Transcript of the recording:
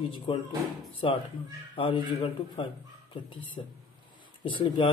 Equal to 60 R is equal to 5%। इसलिए ब्याज।